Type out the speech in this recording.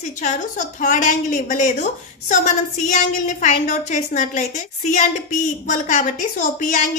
ఇచ్చారు. So third angle ఇవ్వలేదు. So మనం సి యాంగిల్ ని ఫైండ్ అవుట్ చేసినట్లయితే C and P equal కాబట్టి so P angle.